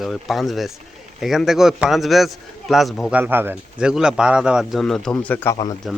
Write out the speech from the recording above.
ওই 5 বেস, এখান থেকে ওই 5 base plus vocal পাবেন, যেগুলো বাড়া দেওয়ার জন্য, ধুমসে কাঁপানোর জন্য।